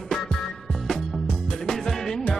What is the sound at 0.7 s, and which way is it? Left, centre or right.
Music, centre.